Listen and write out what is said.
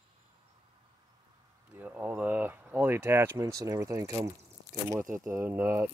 Yeah, all the attachments and everything come with it, the nut.